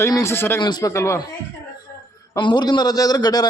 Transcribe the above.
Timings ಸರಿಯಾಗಿ ನಿಲ್ಲಿಸ್ಬೇಕಲ್ವಾ? 3 ದಿನ ರಜೆ ಇದ್ದರೆ ಗಡಿಯಾರ.